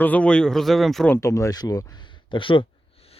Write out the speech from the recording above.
Грозовим фронтом зайшло. Так що.